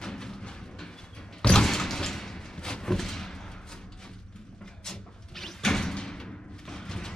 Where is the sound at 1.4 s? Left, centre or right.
Centre.